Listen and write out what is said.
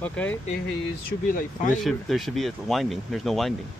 Okay, it should be like fine. There should be a winding. There's no winding.